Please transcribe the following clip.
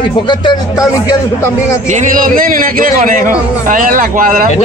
¿Y por qué usted está limpiando eso también aquí? Tiene dos nenes y una cría de conejo. Allá en la cuadra.